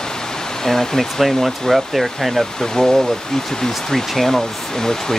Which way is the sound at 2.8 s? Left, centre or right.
Left.